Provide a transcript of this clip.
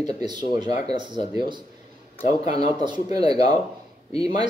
Pessoas já, graças a Deus. Então o canal tá super legal. E mais